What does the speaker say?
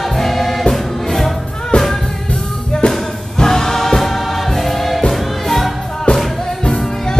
Hallelujah. Hallelujah. Hallelujah.